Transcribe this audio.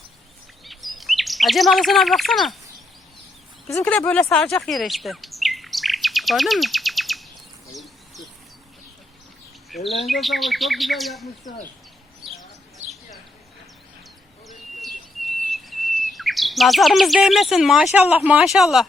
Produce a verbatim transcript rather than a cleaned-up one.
Acem halısına bir baksana. Bizimki de böyle saracak yere işte. Gördün mü? Ellerinize sağlık. Çok güzel yapmışsınız. Nazarımız değmesin maşallah maşallah.